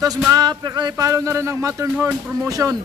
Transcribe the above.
Tapos mapakipalo na rin ang Matterhorn Promotion.